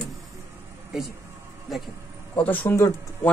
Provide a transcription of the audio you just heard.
এই যে দেখেন কত সুন্দর।